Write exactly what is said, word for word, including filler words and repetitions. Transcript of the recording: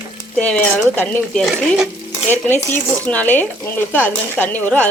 தேவையான அளவு தண்ணி ஊற்றியாச்சு. ஏற்கனவே சீ ஃபுட்ஸ்னாலே உங்களுக்கு அதுலேருந்து தண்ணி வரும்.